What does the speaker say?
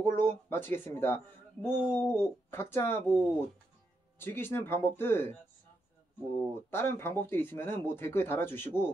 이걸로 마치겠습니다. 뭐 각자 뭐 즐기시는 방법들, 뭐 다른 방법들이 있으면은 뭐 댓글 달아주시고.